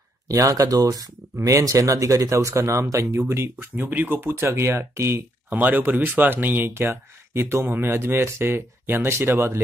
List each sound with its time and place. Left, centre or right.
0.3 s speech: right
1.4 s speech: right
2.3 s speech: right
5.5 s speech: right